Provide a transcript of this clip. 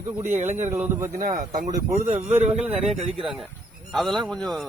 இருக்கக்கூடிய இளைஞர்கள் வந்து பாத்தீங்கன்னா தங்களுடைய பொழுதை வெவ்வேறு வகையில நிறைய கழிக்கிறாங்க. அதெல்லாம் கொஞ்சம்.